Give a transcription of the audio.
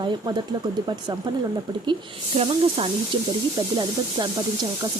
మొదట్లో కొద్దిపాటి సంపన్నులు ఉన్నప్పటికీ క్రమంగా సాన్నిహిత్యం పెరిగి పెద్దల అనుమతి సంపాదించే అవకాశం.